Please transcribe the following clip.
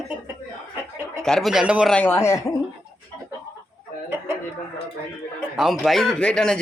கருப்பு சண்டை போடுறாங்க, வாங்க. அவன் பயந்து போயிட்டானே.